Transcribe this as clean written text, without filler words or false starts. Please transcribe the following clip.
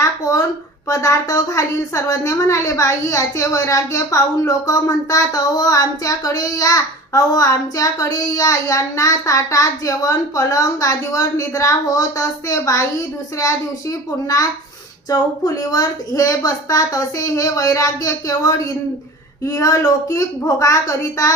कोण पदार्थ घालील? सर्वज्ञ म्हणाले, बाई, याचे वैराग्य पाहून लोक म्हणतात, अहो आमच्याकडे या, अहो आमच्याकडे या. यांना ताटात जेवण, पलंग गादीवर निद्रा होत असते. बाई दुसऱ्या दिवशी पुन्हा चौफुलीवर हे बसतात. असे हे वैराग्य केवळ इहलौकिक भोगाकरिता.